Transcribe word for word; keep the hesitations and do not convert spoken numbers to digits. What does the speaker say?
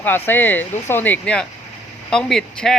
คาเซ่ลูกโซนิกเนี่ย ต้องบิดแช่